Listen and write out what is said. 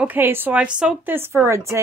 Okay, so I've soaked this for a day.